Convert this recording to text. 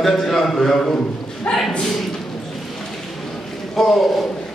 Nda tila aantu oya vulu.